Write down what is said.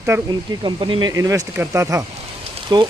उनकी कंपनी में इन्वेस्ट करता था तो।